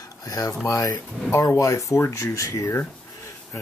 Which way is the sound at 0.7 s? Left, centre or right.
Left.